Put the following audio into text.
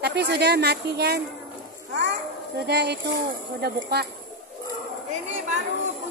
Tapi sudah mati kan? Hah? Sudah itu, sudah buka. Ini baru.